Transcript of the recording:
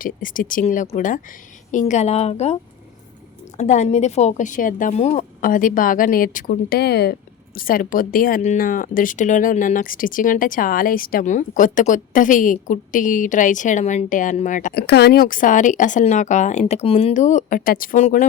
స్టిచ్చింగ్లో కూడా. ఇంకా అలాగా దాని మీద ఫోకస్ చేద్దాము, అది బాగా నేర్చుకుంటే సరిపోద్ది అన్న దృష్టిలోనే ఉన్నాను. నాకు స్టిచ్చింగ్ అంటే చాలా ఇష్టము, కొత్త కొత్తవి కుట్టి ట్రై చేయడం అంటే అనమాట. కానీ ఒకసారి అసలు నాకు ఇంతకు ముందు టచ్ ఫోన్ కూడా.